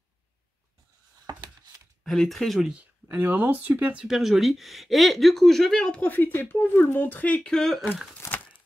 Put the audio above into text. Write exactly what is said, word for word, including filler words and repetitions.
Elle est très jolie. Elle est vraiment super, super jolie. Et du coup, je vais en profiter pour vous le montrer que...